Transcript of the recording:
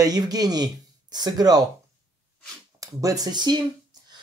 Евгений сыграл bc7.